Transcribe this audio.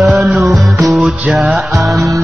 Penuh pujaan.